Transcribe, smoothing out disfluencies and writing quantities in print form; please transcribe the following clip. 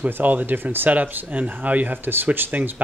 With all the different setups and how you have to switch things back.